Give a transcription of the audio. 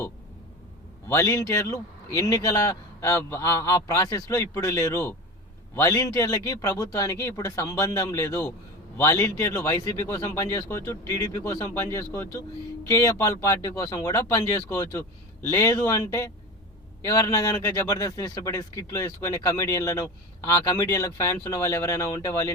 వాలంటీర్లు ఎన్నికల ఆ ప్రాసెస్లో ఇప్పుడు లేరు. వాలంటీర్లకి ప్రభుత్వానికి ఇప్పుడు సంబంధం లేదు. వాలంటీర్లు వైసీపీ కోసం పనిచేసుకోవచ్చు, టీడీపీ కోసం పనిచేసుకోవచ్చు, KA Paul party కోసం కూడా పనిచేసుకోవచ్చు. లేదు అంటే ఎవరైనా కనుక జబర్దస్త్ని ఇష్టపడే స్కిట్లో వేసుకునే కమెడియన్లను, ఆ కమెడియన్లకు ఫ్యాన్స్ ఉన్న వాళ్ళు ఎవరైనా ఉంటే వాళ్ళ.